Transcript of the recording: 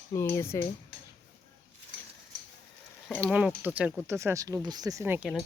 নিয়ে গেছে। এমন অত্যাচার করতেছে, আসলে বুঝতেছি না কেন।